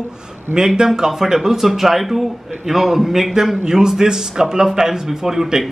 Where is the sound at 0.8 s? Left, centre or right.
Centre.